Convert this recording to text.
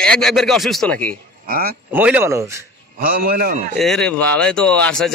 একবার কি অসুস্থ নাকি? হ্যাঁ, মহিলা মানুষ। হ্যাঁ, মহিলা মানুষ। এরে বাবা, তো আর।